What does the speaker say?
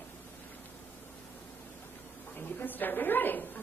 And you can start when you're ready.